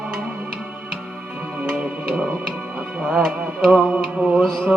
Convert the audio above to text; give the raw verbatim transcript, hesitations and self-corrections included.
Medyo agad itong puso.